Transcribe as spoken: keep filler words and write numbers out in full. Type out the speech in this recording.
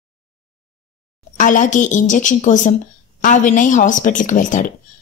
అలాగే ఇంజెక్షన్ కోసం ఆ వినయ్ హాస్పిటల్కి వెళ్తాడు.